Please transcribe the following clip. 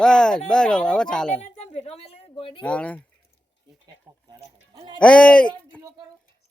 બસ બસ, હવે ચાલે. હા. એ.